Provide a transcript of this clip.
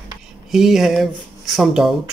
He have some doubt.